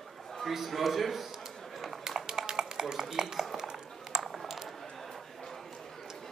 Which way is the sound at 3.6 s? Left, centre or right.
Right.